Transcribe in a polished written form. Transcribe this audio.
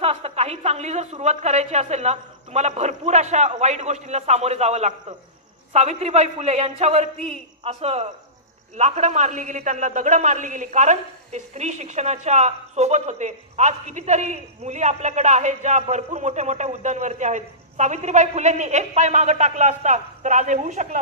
असतं, काही चांगली जर सुरुवात करायची असेल ना, तुम्हाला भरपूर अशा वाईट गोष्टींना सामोरे जावं लागतं. सावित्रीबाई फुले यांच्यावरती असं लाकडं मारली गेली, त्यांना दगडं मारली गेली, कारण ते स्त्री शिक्षणाच्या सोबत होते. आज कितीतरी मुली आपल्याकडे आहेत ज्या भरपूर मोठ्या मोठ्या हुद्द्यांवरती आहेत. सावित्रीबाई फुलेंनी एक पाय मागं टाकला असता तर आज हे होऊ शकलं.